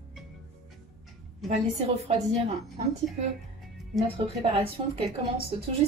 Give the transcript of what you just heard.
On va laisser refroidir un petit peu notre préparation pour qu'elle commence tout juste.